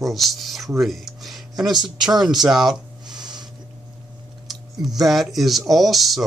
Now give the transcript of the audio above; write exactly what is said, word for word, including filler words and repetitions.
Equals three. And as it turns out, that is also